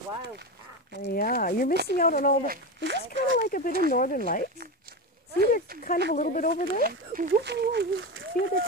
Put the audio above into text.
Wild cat. Yeah, you're missing out on all the... Is this kind of like a bit of Northern Lights? See, they're kind of a little bit over there. See, they're